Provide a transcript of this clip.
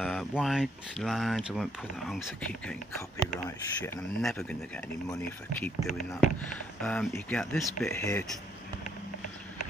White lines, I won't put that on because I keep getting copyright shit and I'm never going to get any money if I keep doing that. You get this bit here to